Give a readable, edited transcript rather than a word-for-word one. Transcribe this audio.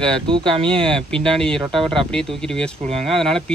தூக்காமையே பின்னாடி ரொட்டாவேட்டர் அப்படியே தூக்கிட்டு வேஸ்ட் போடுவாங்க. அதனால்.